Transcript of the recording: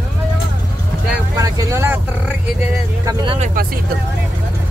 O sea, para que no la caminando despacito.